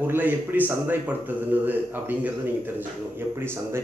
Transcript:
பொருளை எப்படி சந்தைப்படுத்துதுன்னு அப்படிங்கிறத நீங்கள் தெரிஞ்சுக்கணும். எப்படி சந்தை.